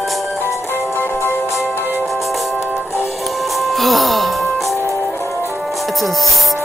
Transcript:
It's a